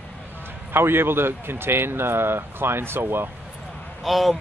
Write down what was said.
How were you able to contain Klein so well?